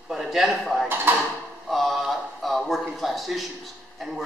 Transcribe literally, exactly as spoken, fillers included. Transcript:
but identified with uh, uh, working class issues and were